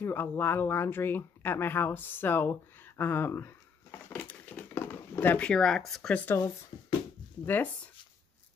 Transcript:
Through a lot of laundry at my house, so the Purex crystals, this